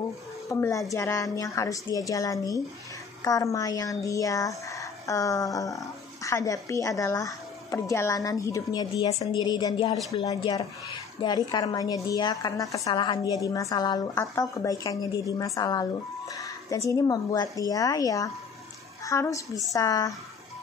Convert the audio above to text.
Pembelajaran yang harus dia jalani, karma yang dia hadapi adalah perjalanan hidupnya dia sendiri, dan dia harus belajar dari karmanya dia karena kesalahan dia di masa lalu atau kebaikannya dia di masa lalu. Dan sini membuat dia ya harus bisa.